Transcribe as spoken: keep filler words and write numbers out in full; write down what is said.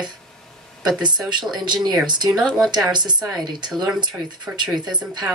But the social engineers do not want our society to learn truth, for truth is empowering.